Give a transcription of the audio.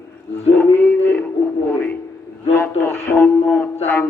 জমিনের উপরে যত স্বর্ণ চাঁদি।